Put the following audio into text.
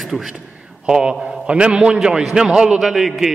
Krisztust, ha nem mondja és nem hallod eléggé.